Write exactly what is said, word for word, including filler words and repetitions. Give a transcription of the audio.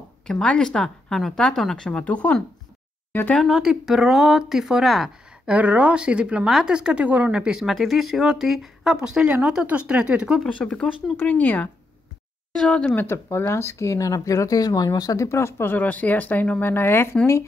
Και μάλιστα ανωτάτων αξιωματούχων. Σημειωτέον ότι πρώτη φορά Ρώσοι διπλωμάτες κατηγορούν επίσημα τη Δύση ότι αποστέλει ανώτατο στρατιωτικό προσωπικό στην Ουκρανία. Ο Ντμίτρ Πολιάνσκι είναι αναπληρωτής μόνιμος αντιπρόσωπος Ρωσίας στα Ηνωμένα Έθνη.